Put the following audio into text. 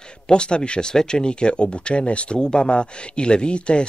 Postaviše svećenike obučene s trubama i levite.